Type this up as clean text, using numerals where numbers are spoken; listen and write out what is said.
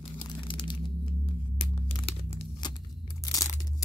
(no speech)